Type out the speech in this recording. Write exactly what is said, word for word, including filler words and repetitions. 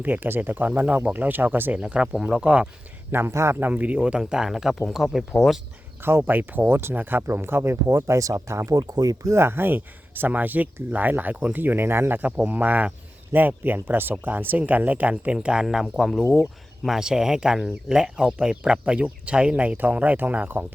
เพจเกษตรกรบ้านนอกบอกเล่าชาวเกษตรนะครับ ผมแล้วก็นำภาพนำวิดีโอต่างๆนะครับ ผมเข้าไปโพสต์เข้าไปโพสต์นะครับผมเข้าไปโพสต์ไปสอบถามพูดคุยเพื่อให้สมาชิกหลายๆ คนที่อยู่ในนั้นนะครับ ผมมาแลกเปลี่ยนประสบการณ์ซึ่งกันและกันเป็นการนำความรู้มาแชร์ให้กัน และเอาไปปรับประยุกต์ใช้ในท้องไร่ท้องนาของ